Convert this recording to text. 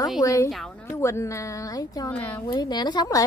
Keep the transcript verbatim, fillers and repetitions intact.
Quy, chú Quỳnh ấy cho nè, Quy nè, nó sống lại.